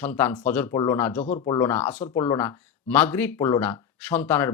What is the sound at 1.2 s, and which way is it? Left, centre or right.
Speech, left.